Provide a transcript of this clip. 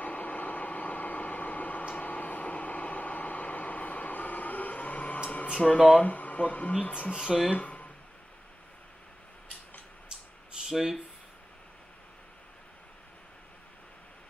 Turn on, but we need to save. Save.